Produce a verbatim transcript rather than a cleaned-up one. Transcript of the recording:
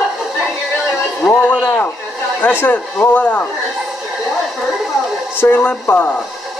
Roll it out. That's it. Roll it out. Say Limpa.